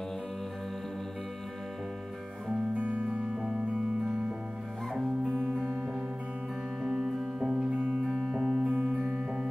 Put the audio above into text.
(no speech)